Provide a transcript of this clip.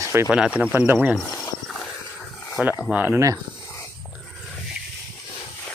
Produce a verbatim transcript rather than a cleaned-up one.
Spray pa natin ang pandamo yan. Wala, maano na yan.